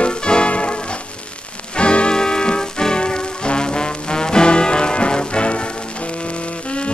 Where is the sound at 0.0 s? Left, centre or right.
Left.